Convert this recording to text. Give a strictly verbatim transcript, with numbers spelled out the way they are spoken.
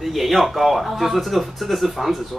眼药膏啊，就是说这个这个是防止说。